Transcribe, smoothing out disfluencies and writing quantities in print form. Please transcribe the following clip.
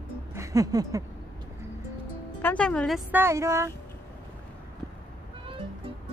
깜짝 놀랐어? 이리 와.